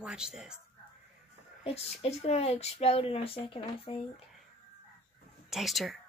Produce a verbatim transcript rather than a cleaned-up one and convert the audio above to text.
Watch this. It's it's gonna explode in a second, I think. Dexter.